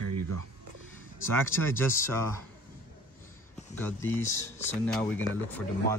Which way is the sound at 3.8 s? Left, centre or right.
Centre.